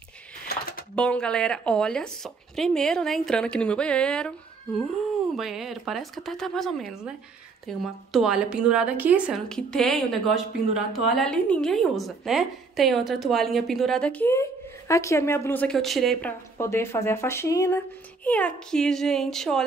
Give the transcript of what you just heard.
Bom, galera, olha só. Primeiro, né, entrando aqui no meu banheiro. Banheiro, parece que até tá mais ou menos, né? Tem uma toalha pendurada aqui, sendo que tem o negócio de pendurar a toalha ali, ninguém usa, né? Tem outra toalhinha pendurada aqui. Aqui é a minha blusa que eu tirei pra poder fazer a faxina. E aqui, gente, olha.